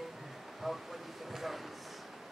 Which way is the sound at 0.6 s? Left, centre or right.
Centre.